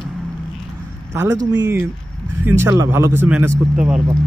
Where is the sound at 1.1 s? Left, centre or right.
Centre.